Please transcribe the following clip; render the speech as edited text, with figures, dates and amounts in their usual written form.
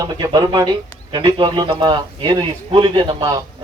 ನಮಗೆ ಬರಮಾಡಿ ಖಂಡಿತವಾಗ್ಲೂ ನಮ್ಮ ಏನು ಈ ಸ್ಕೂಲ್ ಇದೆ ನಮ್ಮ.